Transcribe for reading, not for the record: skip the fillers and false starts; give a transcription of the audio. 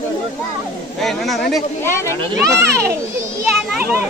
రండి.